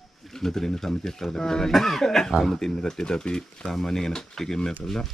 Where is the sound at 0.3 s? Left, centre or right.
Centre.